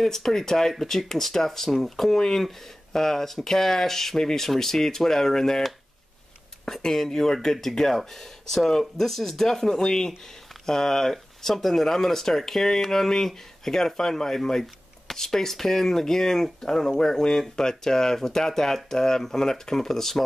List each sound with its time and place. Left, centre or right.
0.0 s speech: centre
6.7 s speech: centre